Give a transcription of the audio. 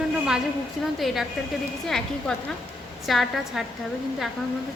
প্রচণ্ড মাঝে ভুগছিলাম, তো এই ডাক্তারকে দেখেছি, একই কথা, চাটা ছাড়তে হবে, কিন্তু এখন পর্যন্ত।